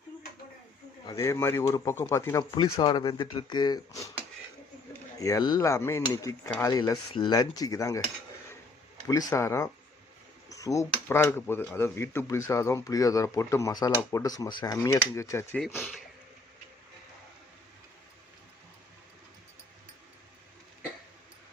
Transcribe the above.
அதே மாதிரி ஒரு பக்கம் பார்த்தீங்கன்னா புளி சாதம் வெந்துட்டுருக்கு. எல்லாமே இன்னைக்கு காலையில் லஞ்சுக்கு தாங்க. புளி சாதம் சூப்பராக இருக்க போகுது. அதுவும் வீட்டு புளி சாதம், புளியோதரை போட்டு மசாலா போட்டு சும்மா செம்மையாக செஞ்சு வச்சாச்சு.